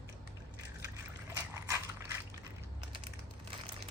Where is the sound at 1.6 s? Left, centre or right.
Centre.